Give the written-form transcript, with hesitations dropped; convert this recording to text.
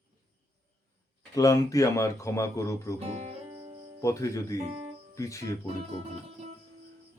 ক্লান্তি আমার ক্ষমা করো প্রভু, পথে যদি পিছিয়ে পড়ি কভু।